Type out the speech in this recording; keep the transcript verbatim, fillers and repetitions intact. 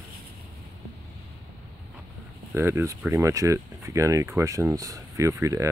That is pretty much it. If you got any questions, feel free to ask.